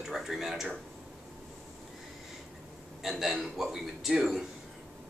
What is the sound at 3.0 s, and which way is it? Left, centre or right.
Speech, centre.